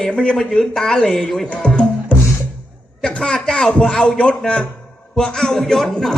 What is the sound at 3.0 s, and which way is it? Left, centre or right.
A man's voice, centre.